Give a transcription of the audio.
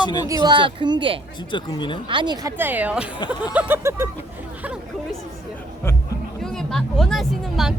거북이와 금게. 진짜 금이네. 아니, 가짜예요. 하나 고르십시오. 여기 원하시는 만큼.